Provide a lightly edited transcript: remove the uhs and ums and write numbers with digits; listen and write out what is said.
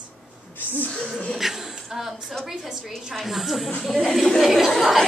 So a brief history, trying not to repeat anything.